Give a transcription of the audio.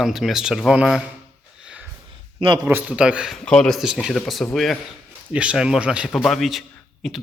Tamtym jest czerwone. No po prostu tak kolorystycznie się dopasowuje. Jeszcze można się pobawić. I tu.